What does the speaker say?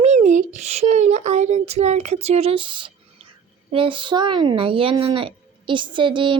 Minik şöyle ayrıntılar katıyoruz. Ve sonra yanına istediğim.